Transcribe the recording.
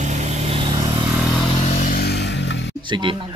Sige.